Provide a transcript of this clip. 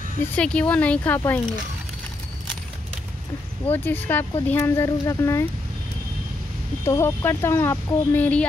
जिससे कि वो नहीं खा पाएंगे। वो चीज़ का आपको ध्यान ज़रूर रखना है। तो होप करता हूँ आपको मेरी।